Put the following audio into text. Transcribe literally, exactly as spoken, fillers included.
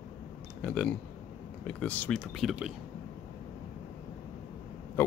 And then make this sweep repeatedly. Oh,